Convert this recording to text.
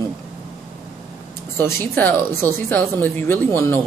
So she tells him, if you really want to know